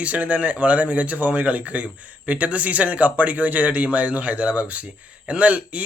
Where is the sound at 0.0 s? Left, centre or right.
Right.